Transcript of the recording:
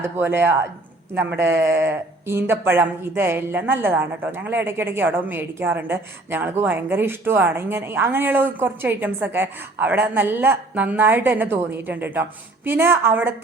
അതുപോലെ നമ്മുടെ ഈന്തപ്പഴം, ഇതെല്ലാം നല്ലതാണ് കേട്ടോ. ഞങ്ങൾ ഇടയ്ക്കിടയ്ക്ക് അവിടെ മേടിക്കാറുണ്ട്. ഞങ്ങൾക്ക് ഭയങ്കര ഇഷ്ടമാണ്. അങ്ങനെയുള്ള കുറച്ച് ഐറ്റംസൊക്കെ അവിടെ നന്നായിട്ട് തന്നെ തോന്നിയിട്ടുണ്ട് കേട്ടോ. പിന്നെ അവിടുത്തെ.